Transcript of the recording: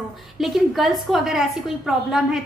लेकिन गर्ल्स को अगर ऐसी कोई प्रॉब्लम है।